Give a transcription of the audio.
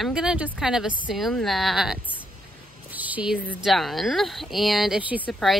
I'm gonna just kind of assume that she's done, and if she surprises